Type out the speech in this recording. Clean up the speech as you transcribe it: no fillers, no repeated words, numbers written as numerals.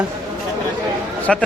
17.